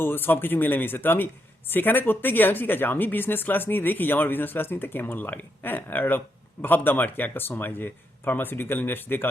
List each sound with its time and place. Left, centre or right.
0.0 s a man's voice: left